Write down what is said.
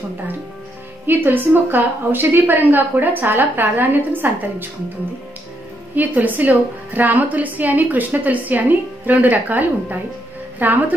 ఉంటారు. ఈ తులసి మొక్క ఔషధీపరంగా కూడా చాలా ప్రాధాన్యతను సంతరించుకుంటుంది. ఈ తులసిలో రామ తులసి అని, కృష్ణ తులసి అని రెండు రకాలు ఉంటాయి. రామ